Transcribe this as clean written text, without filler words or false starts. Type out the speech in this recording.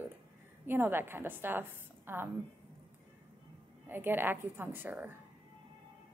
You know, that kind of stuff. I get acupuncture.